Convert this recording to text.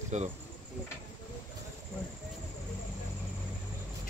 चलो।